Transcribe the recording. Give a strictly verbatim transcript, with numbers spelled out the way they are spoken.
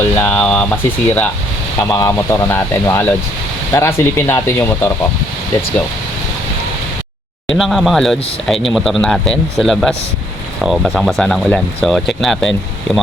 Na masisira ang mga motor natin, mga lods. Tara, silipin natin yung motor ko. Let's go. Yun na nga, mga lods, ayun yung motor natin sa labas. So basang-basa ng ulan. So check natin yung mga